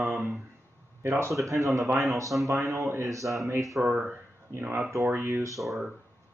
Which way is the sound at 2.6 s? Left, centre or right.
Right.